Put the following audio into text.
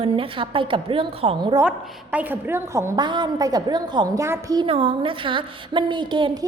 นะคะ ไปกับเรื่องของรถ ไปกับเรื่องของบ้าน ไปกับเรื่องของญาติพี่น้องนะคะ มันมีเกณฑ์ที่